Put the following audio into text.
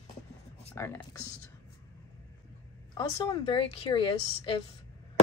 Are next. Also, I'm very curious if